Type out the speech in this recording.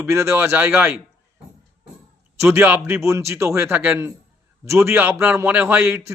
বেঁধে দেওয়া জায়গায় যদি আপনি বঞ্চিত হয়ে থাকেন, যদি আপনার মনে হয় এই।